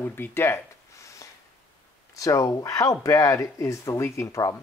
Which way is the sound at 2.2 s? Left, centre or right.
Left.